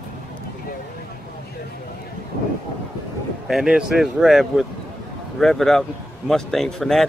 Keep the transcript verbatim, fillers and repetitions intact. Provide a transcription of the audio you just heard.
And this is Rev with Rev It Up Mustang Fanatic.